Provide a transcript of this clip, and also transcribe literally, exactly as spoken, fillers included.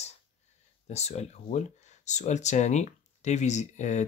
هذا السؤال الأول. السؤال الثاني.